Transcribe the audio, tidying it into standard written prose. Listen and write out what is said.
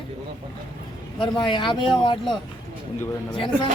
మరి మా 50వ వార్డులో జనసేన.